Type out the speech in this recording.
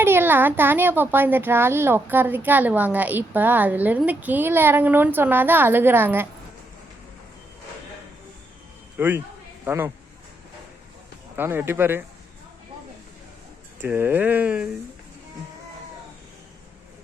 முன்னாடியெல்லாம் தானியா பாப்பா இந்த ட்ராலியில் உட்காரதுக்கே அழுவாங்க. இப்போ அதுலேருந்து கீழே இறங்கணும்னு சொன்னாதான் அழுகுறாங்க. ஓய் தானு தானு எட்டி பாரு. டேய்.